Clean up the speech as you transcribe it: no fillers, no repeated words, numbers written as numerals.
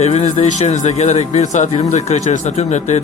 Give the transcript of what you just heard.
Evinizde, iş yerinizde gelerek 1 saat 20 dakika içerisinde tüm ledleri